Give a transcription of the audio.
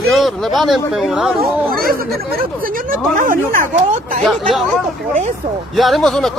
Señor, le van a empeorar. No, por eso, pero señor no ha tomado ni una gota. Él está molesto por eso. Ya haremos una cosa.